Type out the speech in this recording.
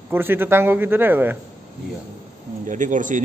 Kursi tetangga kito deh, Pak, ya? Iya. Jadi kursi ini.